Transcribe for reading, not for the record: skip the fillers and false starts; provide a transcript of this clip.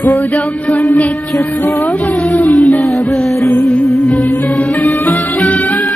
خدا کنه که خوابم نبره.